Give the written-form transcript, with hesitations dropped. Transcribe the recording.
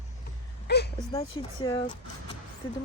Значить, ти.